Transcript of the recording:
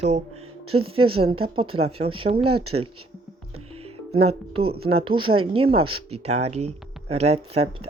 Czy zwierzęta potrafią się leczyć? W naturze nie ma szpitali, recept.